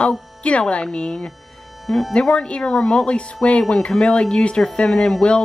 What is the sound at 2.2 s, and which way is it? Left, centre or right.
Speech, left.